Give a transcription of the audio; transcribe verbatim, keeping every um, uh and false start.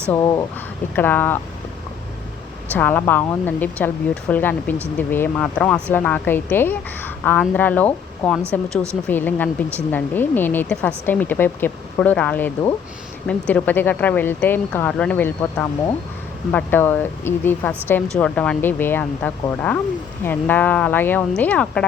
So ఇక్కడ చాలా బాగుందండి, చాలా బ్యూటిఫుల్గా అనిపించింది వే మాత్రం. అసలు నాకైతే ఆంధ్రాలో కోనసీమ చూసిన ఫీలింగ్ అనిపించిందండి. నేనైతే ఫస్ట్ టైం ఇటువైపుకి ఎప్పుడూ రాలేదు. మేము తిరుపతి గట్రా వెళ్తే మేము కారులోనే వెళ్ళిపోతాము. బట్ ఇది ఫస్ట్ టైం చూడడం అండి వే అంతా కూడా. ఎండ అలాగే ఉంది అక్కడ.